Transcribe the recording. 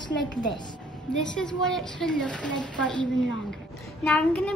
Like this. This is what it should look like, but even longer. Now I'm gonna